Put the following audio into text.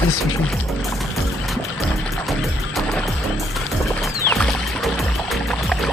This.